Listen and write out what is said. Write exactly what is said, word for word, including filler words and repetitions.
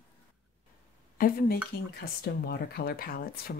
I've been making custom watercolor palettes for